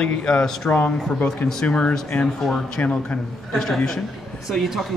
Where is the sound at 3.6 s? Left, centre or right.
Centre.